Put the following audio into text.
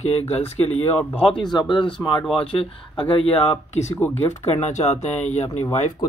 के गर्ल्स के लिए, और बहुत ही ज़बरदस्त स्मार्ट वॉच है। अगर ये आप किसी को गिफ्ट करना चाहते हैं या अपनी वाइफ को।